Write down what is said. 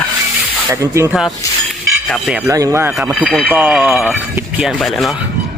แต่จริงๆ ถ้า กลับแบบแล้วยังว่าการบรรทุกมันก็ ผิดเพี้ยนไปแล้วเนาะ